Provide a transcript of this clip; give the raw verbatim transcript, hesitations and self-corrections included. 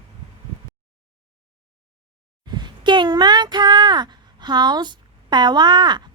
เก่งมากค่ะ House แปลว่า